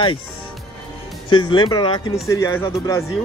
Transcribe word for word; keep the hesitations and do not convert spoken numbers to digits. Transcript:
Vocês lembram lá que nos cereais lá do Brasil